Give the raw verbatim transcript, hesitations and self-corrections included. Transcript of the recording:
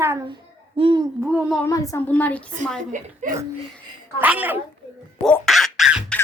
Hmm, bu normal insan, bunlar ikisi maymun. Bu.